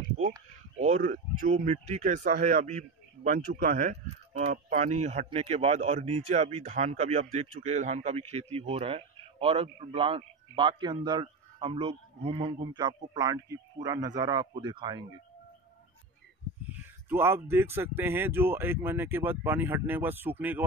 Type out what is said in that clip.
आपको। और जो मिट्टी कैसा है अभी बन चुका है पानी हटने के बाद। और नीचे अभी धान का भी आप देख चुके हैं, धान का भी खेती हो रहा है। और अब बाग के अंदर हम लोग घूम घूम के आपको प्लांट की पूरा नज़ारा आपको दिखाएंगे। तो आप देख सकते हैं जो एक महीने के बाद पानी हटने के बाद सूखने के बाद।